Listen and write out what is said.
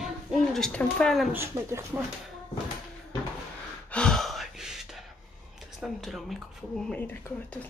Úristen, fel nem is megyek már. Oh, Istenem, ezt nem tudom, mikor fogunk még ide költözni.